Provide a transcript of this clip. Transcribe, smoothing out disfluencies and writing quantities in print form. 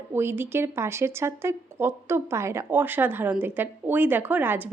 ওই দিকের পাশের ছাদটায় কত পায়রা, অসাধারণ দেখতে। আর ওই দেখো।